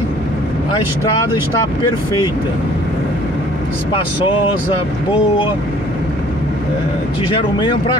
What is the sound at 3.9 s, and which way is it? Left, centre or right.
Speech, left.